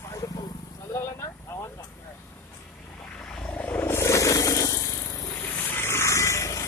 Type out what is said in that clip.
వందనాలన్నా.